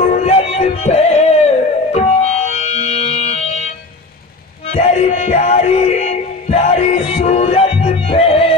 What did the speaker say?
सूरत पे, तेरी प्यारी प्यारी सूरत पे।